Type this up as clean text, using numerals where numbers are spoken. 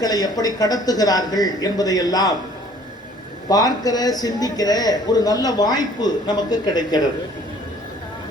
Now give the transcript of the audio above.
எப்படி கடத்துகிறார்கள் என்பதையெல்லாம் பார்க்கிற, சிந்திக்கிற ஒரு நல்ல வாய்ப்பு நமக்கு கிடைக்கிறது.